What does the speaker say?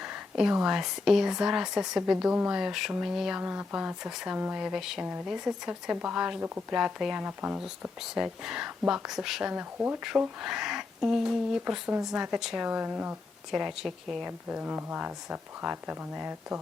І ось, і зараз я собі думаю, що мені явно, напевно, це все мої вещі не влізеться в цей багаж докупляти. Я, напевно, за 150 баксів ще не хочу. І просто не знаєте, чи, ну, ті речі, які я би могла запхати, вони того.